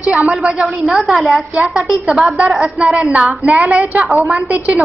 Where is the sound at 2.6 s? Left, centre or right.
Centre.